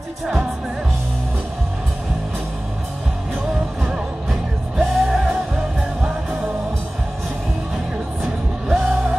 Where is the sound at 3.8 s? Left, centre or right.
Centre.